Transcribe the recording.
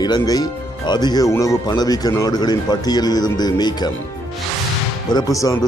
இலங்கை அதிக உணவு பணவீக்க நாடுகளின் பட்டியலில் இருந்து நீக்கம். பிறப்பு சான்று.